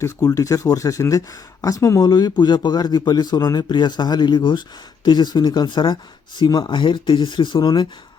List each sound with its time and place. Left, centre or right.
0.2 s a man's voice: left